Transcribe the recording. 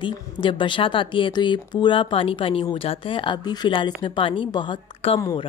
जब बरसात आती है तो ये पूरा पानी पानी हो जाता है। अभी फ़िलहाल इसमें पानी बहुत कम हो रहा।